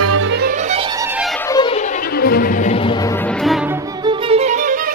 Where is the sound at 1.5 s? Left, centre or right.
Centre.